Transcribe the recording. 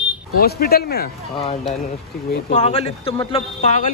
Hospital में है? हाँ, डायग्नोस्टिक वही तो पागल, तो मतलब पागल।